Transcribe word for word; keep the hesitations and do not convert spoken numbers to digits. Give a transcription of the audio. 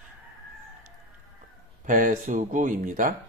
배수구입니다.